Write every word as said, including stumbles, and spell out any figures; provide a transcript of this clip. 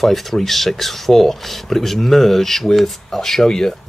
five three six four, but it was merged with, I'll show you,